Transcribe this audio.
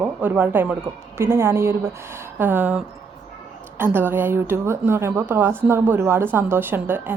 ഒരുപാട് ടൈം എടുക്കും. പിന്നെ ഞാൻ ഈ ഒരു എന്താ പറയുക, യൂട്യൂബ് എന്ന് പറയുമ്പോൾ, പ്രവാസം എന്ന് പറയുമ്പോൾ ഒരുപാട് സന്തോഷമുണ്ട്.